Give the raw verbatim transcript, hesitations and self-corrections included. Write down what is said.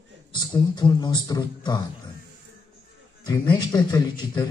Scumpul nostru tată, primește felicitări.